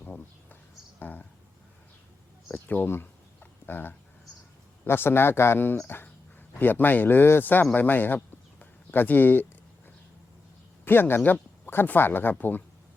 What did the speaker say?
ผม กระโจม ลักษณะการ เปียดไม้หรือแซมใบไม้ครับ ก็ที่ เพียงกันกับขั้นฟาดแหละครับผม